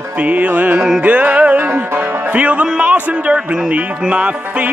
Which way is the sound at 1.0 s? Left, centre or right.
Right.